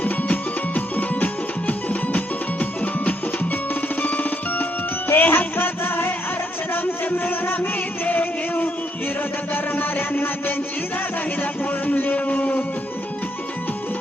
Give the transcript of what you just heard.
हे हक्काचं आहे आरक्षण आमच्या, मिळून आम्ही ते घेऊ. विरोध करणाऱ्यांना त्यांची जागाही दाखवून देऊ.